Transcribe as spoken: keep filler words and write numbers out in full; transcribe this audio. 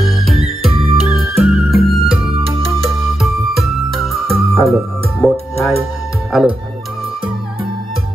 Alo, một hai, alo.